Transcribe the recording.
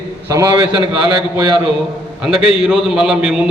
సమావేశానికి రాలేకపోయారు. అందుకే ఈరోజు మళ్ళీ మీ ముందు.